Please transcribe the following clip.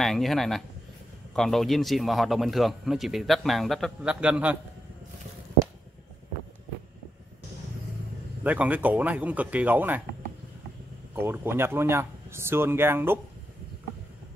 Màng như thế này này. Còn đồ zin xịn và hoạt động bình thường, nó chỉ bị rách màng, rách gân thôi. Đây còn cái cổ này cũng cực kỳ gấu này. Cổ của Nhật luôn nha, xương gang đúc.